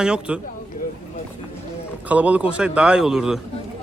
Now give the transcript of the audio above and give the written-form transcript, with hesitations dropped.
Yoktu. Kalabalık olsaydı daha iyi olurdu.